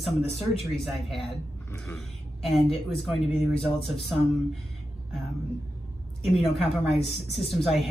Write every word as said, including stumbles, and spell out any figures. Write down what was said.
Some of the surgeries I've had, Mm-hmm. and it was going to be the results of some um, immunocompromised systems I